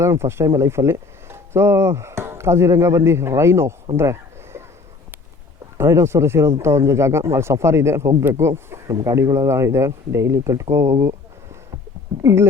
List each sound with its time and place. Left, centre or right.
0.0 s speech: right
5.7 s speech: right
9.1 s speech: right
12.2 s speech: right